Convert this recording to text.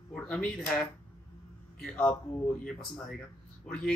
और उम्मीद है कि आपको ये पसंद आएगा। और ये।